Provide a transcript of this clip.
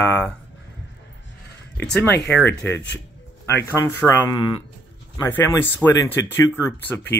It's in my heritage. I come from... My family split into two groups of people.